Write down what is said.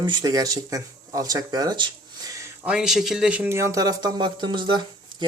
M3 de gerçekten alçak bir araç. Aynı şekilde şimdi yan taraftan baktığımızda.